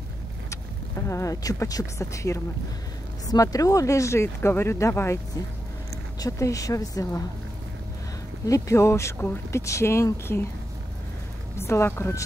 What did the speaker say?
Чупа-чупс от фирмы. Смотрю, лежит, говорю, давайте. Что-то еще взяла. Лепешку, печеньки. Взяла, короче.